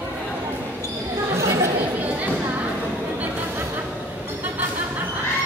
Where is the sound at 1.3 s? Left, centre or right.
Right.